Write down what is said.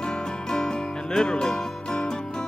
And literally.